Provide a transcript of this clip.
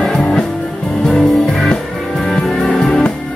(no speech)